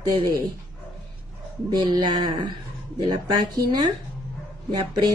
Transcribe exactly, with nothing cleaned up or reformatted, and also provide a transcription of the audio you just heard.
De, de la, de la página de Aprende.